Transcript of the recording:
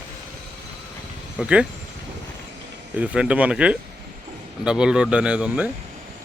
Okay, ఇది front మనకి double road అనేది ఉంది.